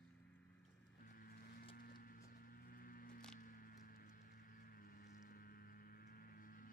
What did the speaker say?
(no speech)